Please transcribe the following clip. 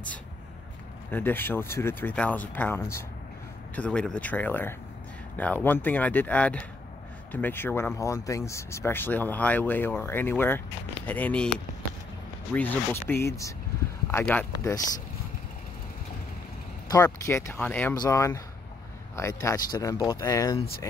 An additional 2,000 to 3,000 pounds to the weight of the trailer. Now, one thing I did add to make sure when I'm hauling things, especially on the highway or anywhere at any reasonable speeds, I got this tarp kit on Amazon. I attached it on both ends.